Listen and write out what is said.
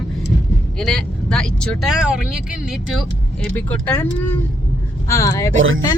ഇങ്ങനെ ഇച്ചൂട്ട ഉറങ്ങിയൊക്കെ എണീറ്റു. എബിക്കുട്ടൻ.